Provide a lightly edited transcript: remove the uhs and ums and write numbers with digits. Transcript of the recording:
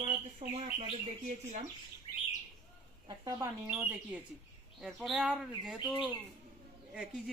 সময় আপনাদের দেখিয়েছিলাম, একটা বানিয়েও দেখিয়েছি। এরপরে আর যেহেতু একই।